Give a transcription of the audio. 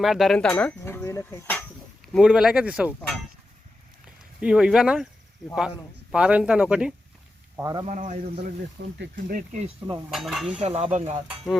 Mat ధర ఎంతనా? 3000కి అయితే ఇస్తున్నాం. 3000 అయితే తీస్తావు. ఇవేనా? పార ఎంత ఒకటి? పార మనం 500కి తెస్తాం, తెచ్చిన రేట్కే ఇస్తున్నాం మనం, దీంట్లో లాభం కాదు.